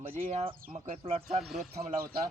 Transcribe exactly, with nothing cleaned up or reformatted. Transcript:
म्हणजे या मकई प्लॉटचा ग्रोथ थांबला होता.